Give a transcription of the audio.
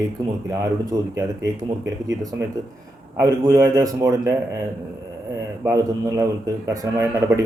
Cake മുറിക്കൽ, ആരോടും ചോദിക്കാതെ cake മുറിക്കലൊക്കെ ചെയ്ത സമയത്ത് അവർക്ക് ഗുരുവായൂർ ദേവസ്വം ബോർഡിന്റെ ഭാഗത്തു നിന്നുള്ള അവർക്ക് കർശനമായ നടപടി.